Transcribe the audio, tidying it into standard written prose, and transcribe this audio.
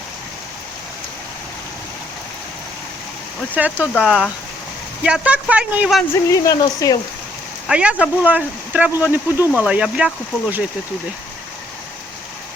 Оце то да. Я так файно Іван землі наносив. А я забула, треба було, не подумала, я бляху положити туди.